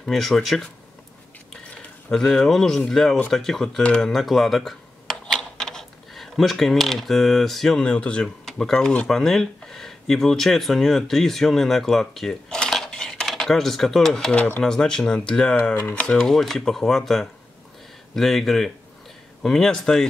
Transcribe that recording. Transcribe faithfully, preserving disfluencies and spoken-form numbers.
Мешочек. Он нужен для вот таких вот накладок. Мышка имеет съемную вот эти боковую панель, и получается у нее три съемные накладки, каждая из которых предназначена для своего типа хвата для игры. У меня стоит